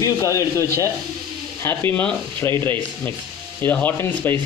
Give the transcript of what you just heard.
ரிவ்யூக்காக எடுத்து வச்ச ஹாப்பிமா fried rice mix, இதை hot and spicy.